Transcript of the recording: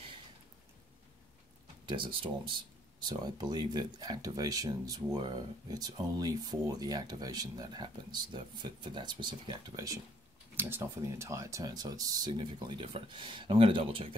Desert Storms. So I believe that activations were, it's only for the activation that happens, for that specific activation. It's not for the entire turn, so it's significantly different. I'm going to double check that.